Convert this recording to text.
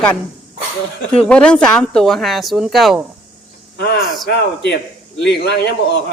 กัน ถือว่าทั้งสามตัว509 597เลขล่างยังบ่ออก